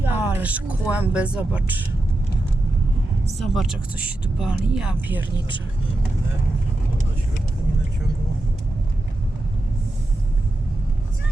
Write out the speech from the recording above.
Ależ kłęby, zobacz. Zobacz, jak coś się tu pali. Ja pierniczę. Żeby do środka nie naciągło.